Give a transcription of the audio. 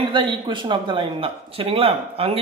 The equation of the line தான், சரிங்களா? அங்கே.